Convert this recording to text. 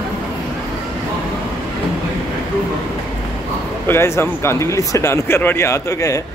तो गाइस हम कांदिवली से डहाणूकरवाड़ी आ तो गए।